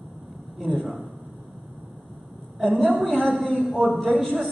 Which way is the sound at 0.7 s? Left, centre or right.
Centre.